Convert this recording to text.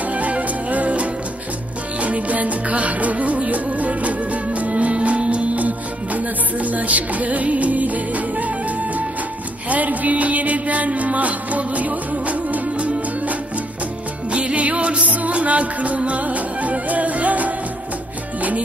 Yeniden kahroluyorum. Bu nasıl aşk böyle? Her gün yeniden mahvoluyorum. Geliyorsun aklıma. Yeni.